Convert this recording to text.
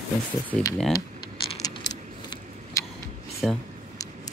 Comme ça, c'est blanc. Puis ça.